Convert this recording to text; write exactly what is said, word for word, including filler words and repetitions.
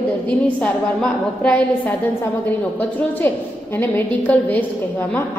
દર્દીની સારવારમાં વપરાયેલી સાધન સામગ્રીનો કચરો છે એને મેડિકલ વેસ્ટ કહેવામાં.